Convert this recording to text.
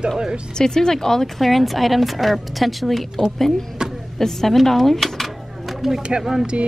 So it seems like all the clearance items are potentially open. This is $7. The Kat Von D.